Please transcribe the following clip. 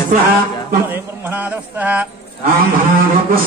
బ్రహ్మణాదవస్తః.